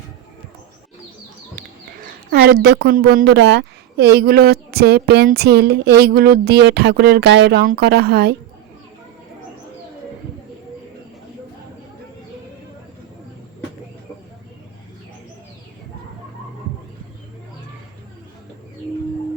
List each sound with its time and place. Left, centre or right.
2.0 s speech: right